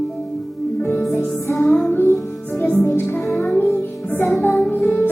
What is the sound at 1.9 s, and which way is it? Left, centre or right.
Music, left.